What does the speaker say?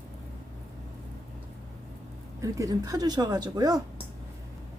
이렇게 좀 펴주셔가지고요.